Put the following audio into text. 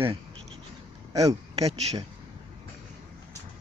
Oh, che c'è?